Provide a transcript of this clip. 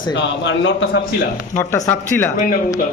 আর নটটা সাপচিলা। নটটা সাপচিলা। পুরান কবুতর।